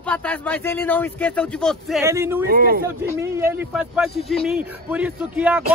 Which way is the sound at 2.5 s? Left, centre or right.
Right.